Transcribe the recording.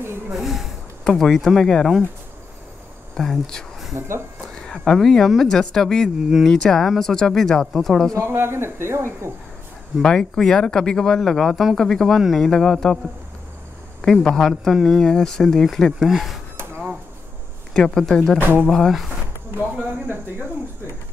तो वही तो मैं कह रहा हूँ। मतलब अभी हम जस्ट अभी नीचे आया, मैं सोचा अभी जाता हूँ थोड़ा सा। लॉक लगा के रखते हैं बाइक को? बाइक को यार कभी कभार लगाता हूँ, कभी कभार नहीं लगाता। कहीं बाहर तो नहीं है, ऐसे देख लेते हैं। हाँ। क्या पता इधर हो बाहर। तो लॉक लगा के रखते क्या तुम उस पे?